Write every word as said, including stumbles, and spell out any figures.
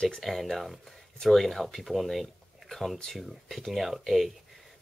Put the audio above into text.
And um, it's really gonna help people when they come to picking out a